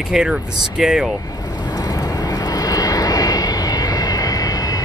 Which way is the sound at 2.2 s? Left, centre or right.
Left.